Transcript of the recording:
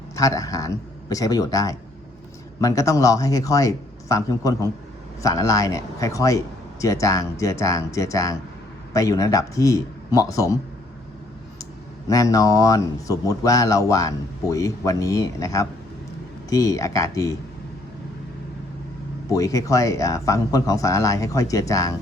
ธาตุอาหารไปใช้ประโยชน์ได้ มันก็ต้องรอให้ค่อยๆความเข้มข้นของสารละลายเนี่ยค่อยๆเจือจาง เจือจาง เจือจาง ไปอยู่ในระดับที่เหมาะสม แน่นอนสมมุติว่าเราหว่านปุ๋ยวันนี้นะครับ ที่อากาศดี ปุ๋ยค่อยๆความเข้มข้นของสารละลายค่อยๆเจือจาง